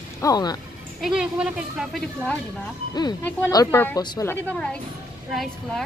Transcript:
Oo nga. Eh ngayon, kung walang cake flour, pwede flour, di ba? Mm. Ay, kung walang flour, All purpose, wala. Pwede bang rice? Rice flour?